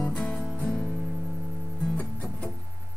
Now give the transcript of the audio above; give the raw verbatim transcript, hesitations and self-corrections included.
(no speech)